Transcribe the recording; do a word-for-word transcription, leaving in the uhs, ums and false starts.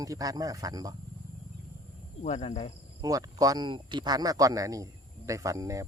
ที่ผ่านมาฝันบ่ งวดอันใด งวดก่อนที่ผ่านมาก่อนหน้านี่ได้ฝันแน่